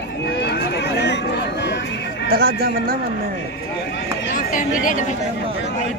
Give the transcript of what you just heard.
तकाजा मन्ना मन्ना है।